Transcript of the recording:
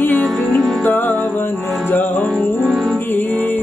वृंदावन जाऊंगी।